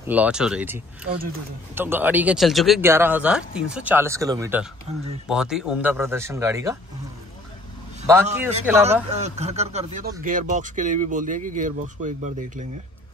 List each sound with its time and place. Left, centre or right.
0.0 s speech: centre
1.8 s a man's voice: centre
8.1 s a man's voice: centre
9.1 s speech: right